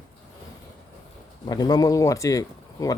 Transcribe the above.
บัดนี้มาเมื่องวดสิงวด